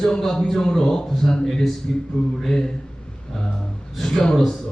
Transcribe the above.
열정과 긍정으로 부산 LS피플의 수장으로서.